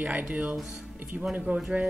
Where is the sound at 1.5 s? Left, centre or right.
Right.